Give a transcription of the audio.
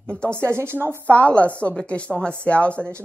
Então, se a gente não fala sobre a questão racial, se a gente